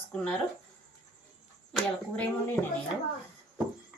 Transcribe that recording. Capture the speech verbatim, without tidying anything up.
కున్నారు. ఇవాళ కూర ఏముంది నేను.